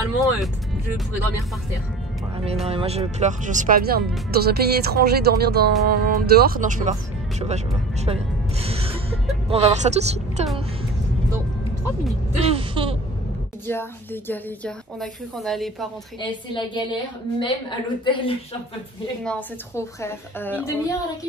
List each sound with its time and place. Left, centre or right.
2.6 s speech: centre
8.6 s music: centre
9.5 s speech: right
12.4 s a sound: centre
13.7 s a woman's voice: centre
16.2 s a woman's voice: centre
19.2 s a woman's voice: centre